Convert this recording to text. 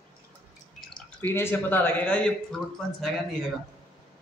पीने से पता लगेगा ये फ्रूट पंच है या नहीं हैगा।